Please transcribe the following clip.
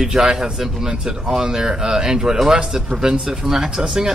DJI has implemented on their Android OS that prevents it from accessing it.